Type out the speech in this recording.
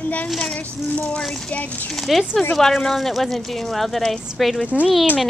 And then there's more dead trees. This was the watermelon that wasn't doing well that I sprayed with neem, and